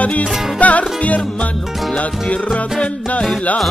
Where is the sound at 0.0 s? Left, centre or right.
Left.